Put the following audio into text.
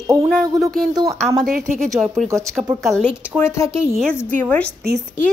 ওনারগুলো কিন্তু আমাদের থেকে জয়পুরি গজ কাপড় কালেক্ট করে থাকে। Yes viewers, this is